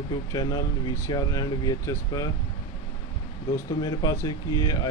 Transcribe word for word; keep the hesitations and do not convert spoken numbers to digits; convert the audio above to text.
YouTube channel V C R and V H S पर। दोस्तों, मेरे पास एक ये।